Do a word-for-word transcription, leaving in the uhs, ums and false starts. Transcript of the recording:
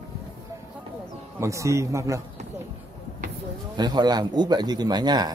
Bằng xi măng đâu. Đấy, họ làm úp lại như cái mái nhà.